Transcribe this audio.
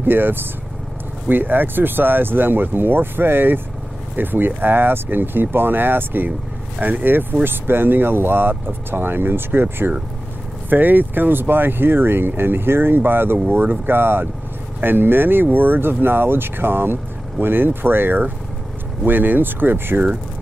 Gifts, we exercise them with more faith if we ask and keep on asking, and if we're spending a lot of time in Scripture. Faith comes by hearing, and hearing by the Word of God. And many words of knowledge come when in prayer, when in Scripture,